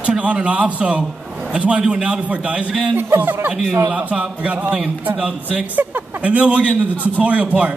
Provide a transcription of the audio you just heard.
Turn it on and off, so I just want to do it now before it dies again. I need a new laptop. I got the thing in 2006. And then we'll get into the tutorial part.